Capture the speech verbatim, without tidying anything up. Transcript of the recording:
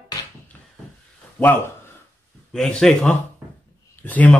Wow. We ain't safe, huh? You see my